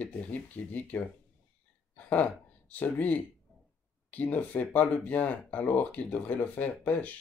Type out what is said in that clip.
Terrible qui dit que celui qui ne fait pas le bien alors qu'il devrait le faire pèche.